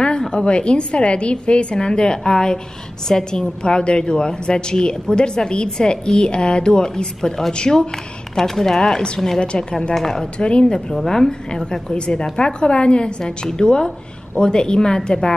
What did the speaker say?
Ovo je Insta Ready Face and Under Eye Setting Powder Duo. Znači, puder za lice i duo ispod očiju. Tako da, iskreno jedva čekam da ga otvorim, da probam. Evo kako izgleda pakovanje, znači duo. Ovdje imate.